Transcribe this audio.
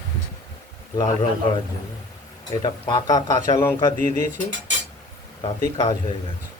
লাল রং করার জন্য। এটা পাকা কাঁচা লঙ্কা দিয়ে দিয়েছি, তাতেই কাজ হয়ে গেছে।